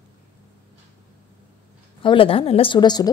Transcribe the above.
அவ்வளோதான், நல்லா சுட சுட.